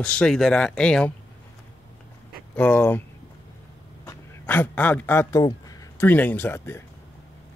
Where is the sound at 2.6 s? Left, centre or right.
Centre.